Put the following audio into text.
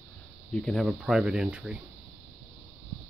You can have a private entry.